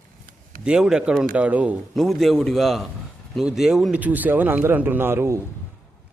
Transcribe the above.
దేవుడు ఎక్కడుంటాడు? నువ్వు దేవుడివా? నువ్వు దేవుణ్ణి చూసావని అందరూ అంటున్నారు.